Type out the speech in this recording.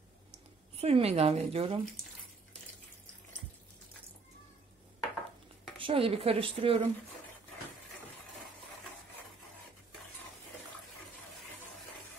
Suyumu ilave ediyorum. Şöyle bir karıştırıyorum.